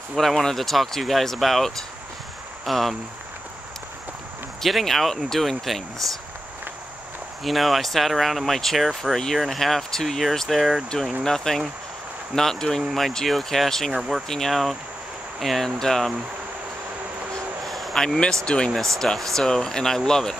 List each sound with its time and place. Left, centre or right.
0.1 s speech: centre
0.4 s speech: centre
4.6 s speech: centre
7.4 s speech: centre
14.5 s speech: centre
17.6 s a sound: centre
17.9 s speech: centre
18.2 s speech: left
19.1 s speech: centre
19.4 s speech: centre